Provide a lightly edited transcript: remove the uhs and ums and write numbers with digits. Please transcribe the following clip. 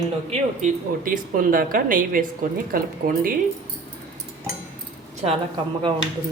దీనిలోకి ఒక tea spoon దాకా నెయ్యి వేసుకొని కలుపుకోండి. చాలా కమ్మగా ఉంటుంది.